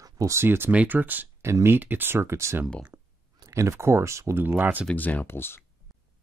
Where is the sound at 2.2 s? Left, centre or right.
Right.